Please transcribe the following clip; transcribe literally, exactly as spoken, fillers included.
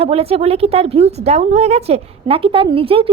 বলেছে বলে কি তার ভিউজ ডাউন হয়ে গেছে, নাকি তার নিজের?